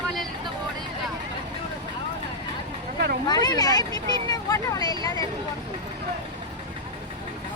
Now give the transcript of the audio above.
அக்கா ரொம்ப வலையில இப்படி இப்படின்னு ஓட்ட வலை இல்லாத எடுத்து போடணும்.